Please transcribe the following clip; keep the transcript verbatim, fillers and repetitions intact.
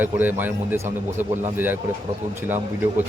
করে মায়ের মন্দিরের সামনে বসে পড়লাম, যে যার করে ফটো তুলছিলাম, ভিডিও করছিলাম।